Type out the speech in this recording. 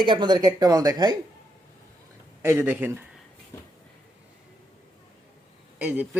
আপনাদেরকে একটা মাল দেখাই। এই যে দেখেন, এই যে।